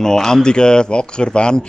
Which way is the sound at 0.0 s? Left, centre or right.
Centre.